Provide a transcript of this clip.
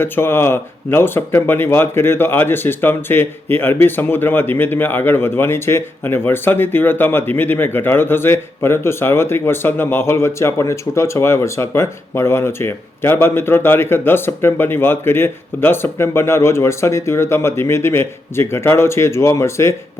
9 સપ્ટેમ્બરની વાત કરીએ તો આ જે સિસ્ટમ છે એ અરબી સમુદ્રમાં ધીમે ધીમે આગળ વધવાની છે અને વરસાદની તીવ્રતામાં ધીમે ધીમે ઘટાડો થશે, પરંતુ સાર્વત્રિક વરસાદના માહોલ વચ્ચે આપણને છૂટો છવાયો વરસાદ પણ મળવાનો છે. ત્યારબાદ મિત્રો, તારીખ 10 સપ્ટેમ્બરની વાત કરીએ તો 10 સપ્ટેમ્બરના રોજ વરસાદની તીવ્રતામાં ધીમે ધીમે જે ઘટાડો છે એ જોવા મળશે.